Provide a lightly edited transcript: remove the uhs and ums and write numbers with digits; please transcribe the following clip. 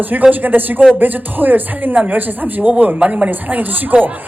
즐거운 시간 되시고 매주 토요일 살림남 10시 35분 많이 많이 사랑해주시고.